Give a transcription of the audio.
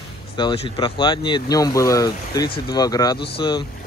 Стало чуть прохладнее. Днем было 32 градуса.